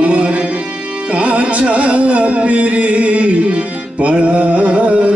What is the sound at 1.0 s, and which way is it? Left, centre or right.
Carnatic music, right.